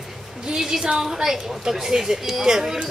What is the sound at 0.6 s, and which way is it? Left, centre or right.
Speech, centre.